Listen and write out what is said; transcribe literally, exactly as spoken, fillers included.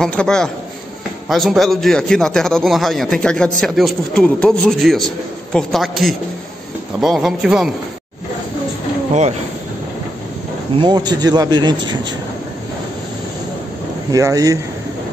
Vamos trabalhar. Mais um belo dia aqui na terra da Dona Rainha. Tem que agradecer a Deus por tudo, todos os dias, por estar aqui. Tá bom? Vamos que vamos. Olha, um monte de labirinto, gente. E aí,